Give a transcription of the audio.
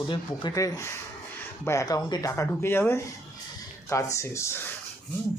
ওদের পকেটে বা অ্যাকাউন্টে টাকা ঢুকে যাবে, কাজ শেষ।